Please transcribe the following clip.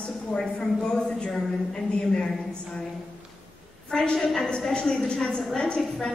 Support from both the German and the American side. Friendship, and especially the transatlantic friendship.